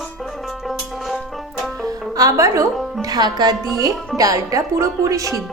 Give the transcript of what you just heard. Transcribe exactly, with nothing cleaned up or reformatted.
আবারও ঢাকা দিয়ে ডালটা পুরোপুরি সিদ্ধ।